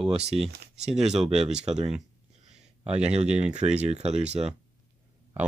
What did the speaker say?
We'll see. See, there's a little bit of his coloring. Again, he'll get even crazier colors though. I